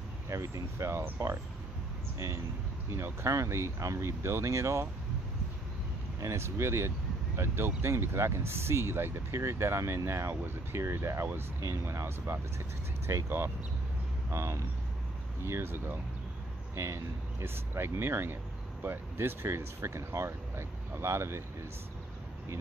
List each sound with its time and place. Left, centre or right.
0.3 s speech: right
2.1 s speech: right
6.2 s speech: right